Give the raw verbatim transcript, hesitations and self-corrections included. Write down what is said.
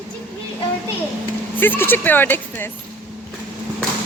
Küçük bir ördek. Siz küçük bir ördeksiniz.